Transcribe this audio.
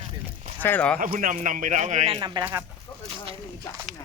ใช่เหรอ ถ้าผู้นำนำไปแล้วไง ผู้นำไปแล้วครับ